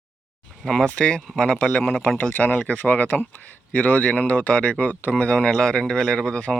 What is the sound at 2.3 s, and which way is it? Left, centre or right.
Speech, left.